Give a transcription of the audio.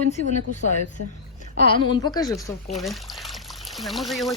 Конці вони кусаються. А, ну он покажи в совкові. Не, може, його.